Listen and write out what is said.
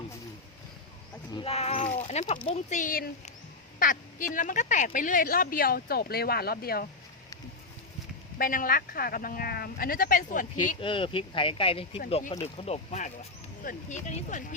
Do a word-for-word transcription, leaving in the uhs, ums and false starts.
ผักชีลาวอันนั้นผักบุ้งจีน ตัดกินแล้วมันก็แตกไปเรื่อยรอบเดียวจบเลยว่ะรอบเดียว ใบนางรักค่ะกำลังงาม อันนี้จะเป็นสวนพริก เออพริกไทยใกล้นี่พริกดกเขาดึกเขาดกมากเลย สวนพริกอันนี้สวนพริก